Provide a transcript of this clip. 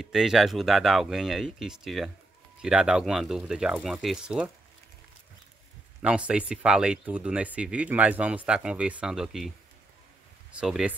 Esteja ajudado alguém aí que esteja tirado alguma dúvida de alguma pessoa. Não sei se falei tudo nesse vídeo, mas vamos estar conversando aqui sobre esse.